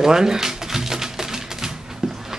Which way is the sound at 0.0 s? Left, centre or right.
Centre.